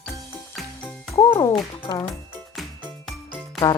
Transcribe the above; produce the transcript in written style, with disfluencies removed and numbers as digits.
Коробка.